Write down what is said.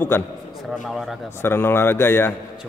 Bukan? Sarana olahraga, Pak. Sarana olahraga ya.